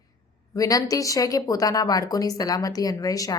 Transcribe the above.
વિનંતી છે કે પોતાના બાળકોની સલામતી અન્વયે શાળા.